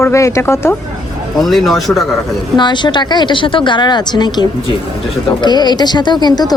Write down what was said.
পড়বে এটা কত? অনলি 900 টাকা রাখা যাবে। 900 টাকা। এটার সাথেও গারারা আছে নাকি? জি, এটার সাথে। ওকে, এটার সাথেও কিন্তু।